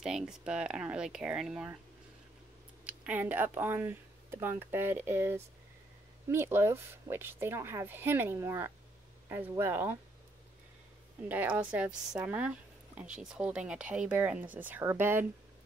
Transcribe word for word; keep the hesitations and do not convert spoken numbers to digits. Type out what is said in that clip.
Things, but I don't really care anymore. And up on the bunk bed is Meatloaf, which they don't have him anymore as well. And I also have Summer, and she's holding a teddy bear, and this is her bed.